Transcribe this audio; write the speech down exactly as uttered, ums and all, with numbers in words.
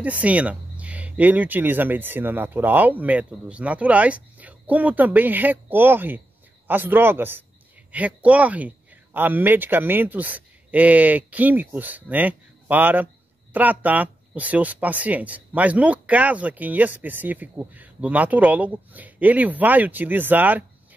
Medicina. Ele utiliza a medicina natural, métodos naturais, como também recorre às drogas, recorre a medicamentos é, químicos, né, para tratar os seus pacientes. Mas no caso aqui em específico do naturólogo, ele vai utilizar